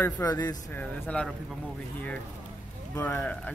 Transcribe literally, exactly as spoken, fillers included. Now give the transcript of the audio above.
Sorry for this, uh, there's a lot of people moving here, but I